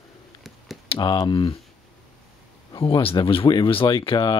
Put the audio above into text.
Who was that? It was like.